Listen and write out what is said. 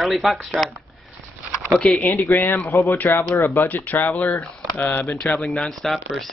Charlie Foxtrot. Okay, Andy Graham, Hobo Traveler, a budget traveler. I've been traveling nonstop for